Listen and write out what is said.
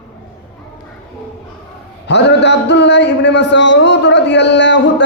হযরত আব্দুল্লাহ ইবনে মাসউদ রাদিয়াল্লাহু।